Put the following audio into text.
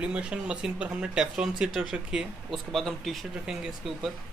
Sublimation machine पर हमने Teflon seat रख रखी है, उसके बाद हम टी शर्ट रखेंगे इसके ऊपर।